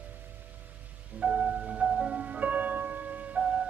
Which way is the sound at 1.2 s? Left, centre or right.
Right.